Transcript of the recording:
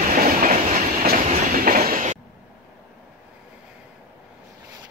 (no speech)